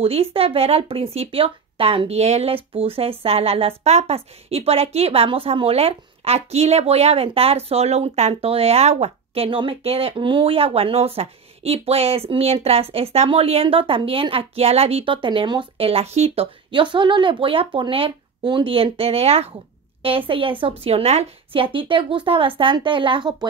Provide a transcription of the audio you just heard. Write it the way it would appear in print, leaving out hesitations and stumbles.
Pudiste ver al principio, también les puse sal a las papas. Y por aquí vamos a moler. Aquí le voy a aventar solo un tanto de agua, que no me quede muy aguanosa. Y pues mientras está moliendo, también aquí al ladito tenemos el ajito. Yo solo le voy a poner un diente de ajo. Ese ya es opcional. Si a ti te gusta bastante el ajo, pues